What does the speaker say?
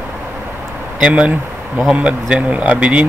Eman Muhammad Zainul Abidin.